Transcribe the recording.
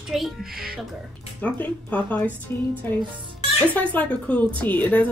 Straight sugar. I think Popeye's tea tastes like a cool tea. It doesn't.